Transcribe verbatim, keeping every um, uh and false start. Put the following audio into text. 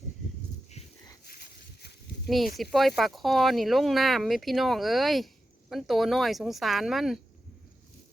นี่สิปล่อยปลาคอนี่ลงน้ำไหมพี่น้องเอ้ย มันโตน้อยสงสารมัน